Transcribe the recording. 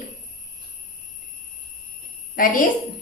That is,